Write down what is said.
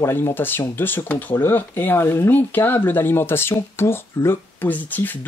Pour l'alimentation de ce contrôleur et un long câble d'alimentation pour le positif.